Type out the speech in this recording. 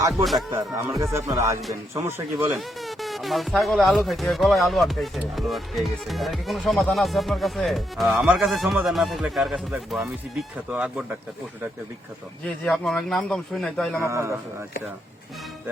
আকবর doctor, আমার কাছে আপনারা আসবেন, সমস্যা কি বলেন? আমার ছাগলে আলু খাইতে গলায় আলু আটকাইছে। আলু আটকে গেছে। এটার কি কোনো সমাধান আছে আপনার কাছে? হ্যাঁ, আমার কাছে সমাধান না থাকলে কার কাছে থাকবো? আমি সেই বিখ্যাত আকবর ডাক্তার, পশু ডাক্তার বিখ্যাত। জি জি, আপনার অনেক নাম দাম শুই নাই তো আইলাম আপনার কাছে। আচ্ছা।